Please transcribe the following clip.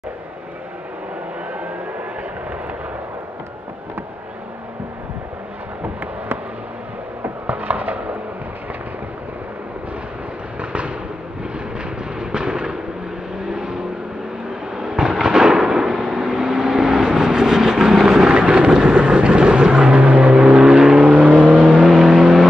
(no speech)